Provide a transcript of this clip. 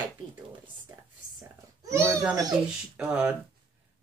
Be doing stuff, so. We're going to be